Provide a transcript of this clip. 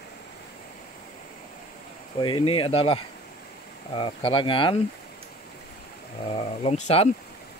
Oh, ini adalah karangan Long San.